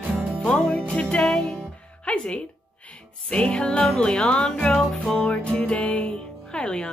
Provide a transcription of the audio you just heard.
For today. Hi, Zaid. Say hello to Leandro for today. Hi, Leandro.